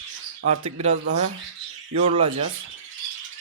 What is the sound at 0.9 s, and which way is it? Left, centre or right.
Speech, right.